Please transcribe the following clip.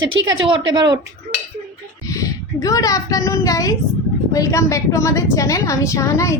ঠিক আছে, ওঠ এবার ওঠ। Good afternoon guys, welcome back to আমাদের চ্যানেল। আমি শাহানা। এই।